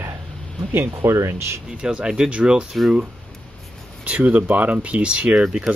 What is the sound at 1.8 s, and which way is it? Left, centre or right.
Speech, centre.